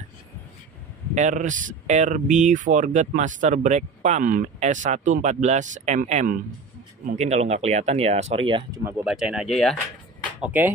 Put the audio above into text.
RB Forged Master Brake Pump S1 14 mm. Mungkin kalau nggak kelihatan ya sorry ya, cuma gue bacain aja ya. Oke.